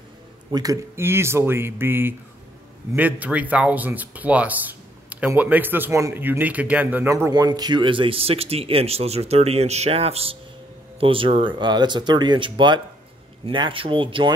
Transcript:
We could easily be mid 3000s plus. And what makes this one unique, again, the number one cue is a 60-inch. Those are 30-inch shafts. Those are that's a 30-inch butt, natural joint.